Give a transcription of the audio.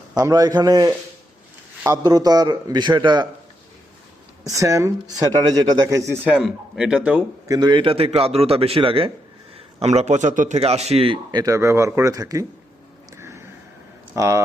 আমরা এখানে আর্দ্রতার বিষয়টা স্যাম স্যাটারে যেটা দেখাইছি স্যাম, এটাতেও কিন্তু এটাতে একটু আর্দ্রতা বেশি লাগে। আমরা 75 থেকে 80 এটা ব্যবহার করে থাকি।